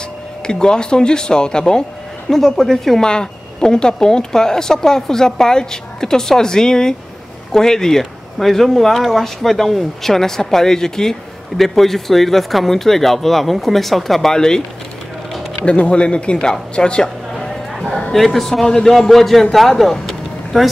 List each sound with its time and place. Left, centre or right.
0.5 s speech: centre
15.6 s speech: left
17.4 s a sound: centre
18.1 s speech: centre